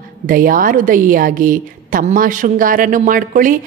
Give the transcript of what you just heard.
ದಯಾಹೃದಯಿಯಾಗಿ ತಮ್ಮ ಶೃಂಗಾರನು ಮಾಡ್ಕೊಳ್ಳಿ.